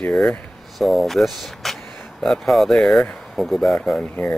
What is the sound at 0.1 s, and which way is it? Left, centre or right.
Speech, left.